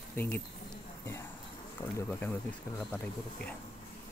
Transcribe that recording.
Ringgit ya. Kalau dirupiahkan berarti sekitar 8.000 rupiah.